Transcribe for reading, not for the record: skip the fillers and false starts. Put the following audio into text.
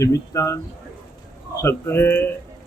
निमित्तान सगळे.